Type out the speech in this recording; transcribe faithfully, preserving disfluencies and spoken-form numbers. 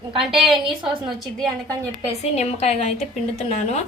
అంటే నీసు వాసన వచ్చింది, అందుకని చెప్పేసి నిమ్మకాయ అయితే పిండుతున్నాను.